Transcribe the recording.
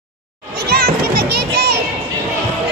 Spaghetti.